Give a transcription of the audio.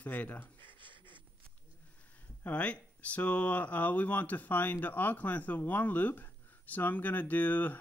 Theta. All right, so we want to find the arc length of one loop. So I'm going to do